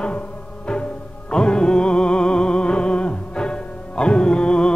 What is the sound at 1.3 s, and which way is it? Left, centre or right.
Music, left.